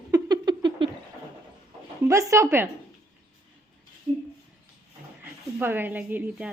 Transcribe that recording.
बस सोप्या. बघायला गेली त्या.